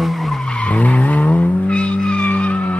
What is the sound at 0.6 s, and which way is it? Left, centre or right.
Skidding, left.